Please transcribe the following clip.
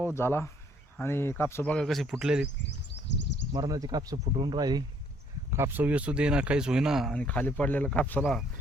पाऊस झाला आणि कापसं बघा कशी फुटलेली, मरणाची कापसं फुटून राहिली. कापसं वेचू देना, काहीच होईना आणि खाली पडलेल्या कापसाला.